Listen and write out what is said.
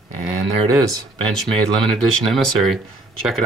And there it is, Benchmade limited edition Emissary. Check it